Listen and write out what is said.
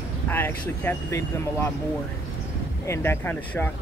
I actually captivated them a lot more, and that kind of shocked.